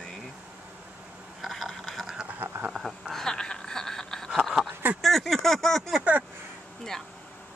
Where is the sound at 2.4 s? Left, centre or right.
Right.